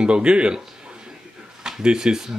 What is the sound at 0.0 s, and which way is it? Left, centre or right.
Speech, right.